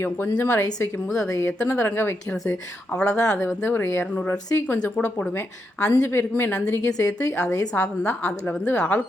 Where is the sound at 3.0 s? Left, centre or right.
Centre.